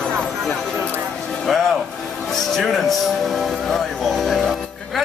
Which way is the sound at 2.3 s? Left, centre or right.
Centre.